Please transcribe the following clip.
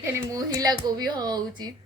এখানে মহিলা কবি হওয়া উচিত।